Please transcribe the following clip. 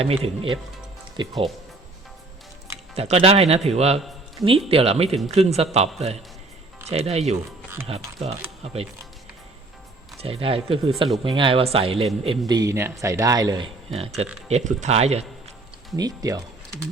ไม่ถึง f 16 แต่ก็ได้นะถือว่านิดเดียวแหละไม่ถึงครึ่ง stop เลย ใช้ได้อยู่นะครับ ก็เอาไป ใช้ได้ก็คือสรุปง่ายๆว่าใส่เลนส์ MD เนี่ยใส่ได้เลยนะจะ f สุดท้ายจะ นิดเดียว